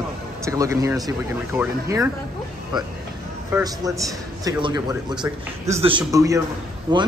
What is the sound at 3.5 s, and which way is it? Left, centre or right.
Speech, centre.